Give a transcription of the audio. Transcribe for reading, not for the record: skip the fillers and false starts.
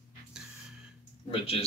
Which is